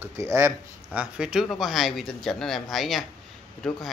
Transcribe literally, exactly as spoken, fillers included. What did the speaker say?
Cực kỳ êm. À, phía trước nó có hai vi tinh chỉnh anh em thấy nha, phía trước có hai.